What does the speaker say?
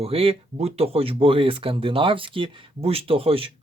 Боги, будь то хоч боги скандинавські, будь то хоч.